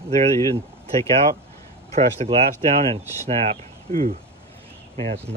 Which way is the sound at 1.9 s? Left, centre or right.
Right.